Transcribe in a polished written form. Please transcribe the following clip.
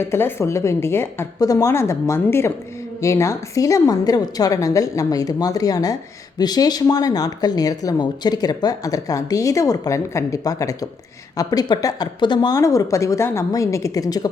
சொல்ல வேண்டிய அற்புதமான அந்த மந்திரம். ஏன்னா சில மந்திர உச்சாரணங்கள் நம்ம இது மாதிரியான விசேஷமான நாட்கள் நேரத்தில் நம்ம உச்சரிக்கிறப்ப அதற்கு அதீத ஒரு பலன் கண்டிப்பாக கிடைக்கும். அப்படிப்பட்ட அற்புதமான ஒரு பதிவு தான் நம்ம இன்றைக்கி தெரிஞ்சுக்க.